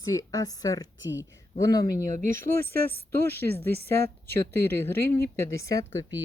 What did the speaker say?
Асорті. Воно мені обійшлося 164 гривні 50 копійок.